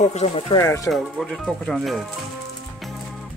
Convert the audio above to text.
Focus on my trash, so we'll just focus on this.